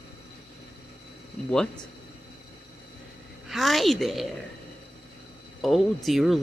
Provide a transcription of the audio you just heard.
What? Hi there. Oh dear.